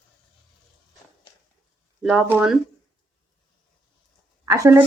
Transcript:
লবণ। আসলে।